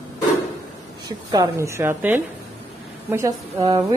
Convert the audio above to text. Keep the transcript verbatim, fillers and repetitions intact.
Шикарнейший отель. Мы сейчас э,